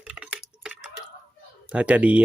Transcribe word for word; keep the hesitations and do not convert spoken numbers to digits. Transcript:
ถ้าจะดี